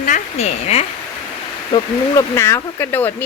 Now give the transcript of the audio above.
นะเนี่ยนะ หลบมุงหลบหนาวเขากระโดดมี